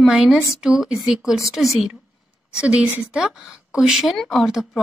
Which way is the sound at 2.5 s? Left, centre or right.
Centre.